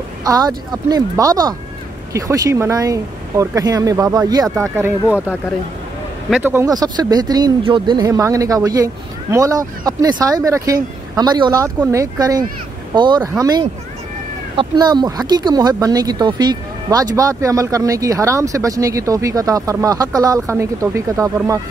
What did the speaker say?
आज अपने बाबा की खुशी मनाएं और कहें हमें बाबा ये अता करें, वो अता करें। मैं तो कहूँगा सबसे बेहतरीन जो दिन है मांगने का वो ये, मौला अपने साए में रखें, हमारी औलाद को नेक करें और हमें अपना हकीकी मुहिब बनने की तौफीक, वाजिबात पे अमल करने की, हराम से बचने की तौफीक अता फरमा, हक हलाल खाने की तौफीक अता फरमा।